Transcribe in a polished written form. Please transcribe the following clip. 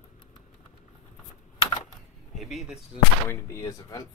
Maybe this isn't going to be as eventful.